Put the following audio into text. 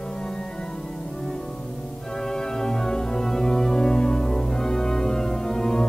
(no speech)